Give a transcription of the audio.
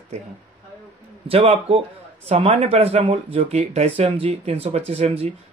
हैं। जब आपको सामान्य पैरासिटामोल जो कि 250 mg, 325 mg।